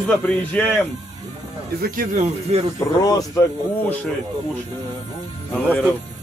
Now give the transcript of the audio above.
Приезжаем и закидываем в две руки. Просто кушать, кушать.